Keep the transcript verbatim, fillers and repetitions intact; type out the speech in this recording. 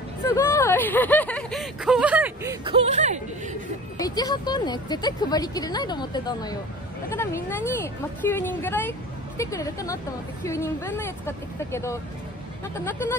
すごい怖い怖い。いち箱ね、絶対配りきれないと思ってたのよ。だからみんなに、まあ、きゅうにんぐらい来てくれるかなって思ってきゅうにんぶんのやつ買ってきたけど、なんかなくな